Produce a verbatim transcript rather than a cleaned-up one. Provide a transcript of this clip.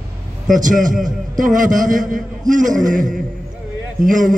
But uh, don't worry about it. You lot are here. And you're